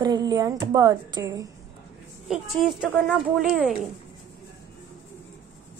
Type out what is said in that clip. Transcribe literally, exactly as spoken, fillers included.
Brilliant birthday. एक चीज तो करना भूल ही गई।